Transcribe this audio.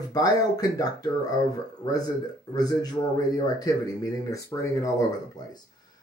Bioconductor of residual radioactivity, meaning they're spreading it all over the place.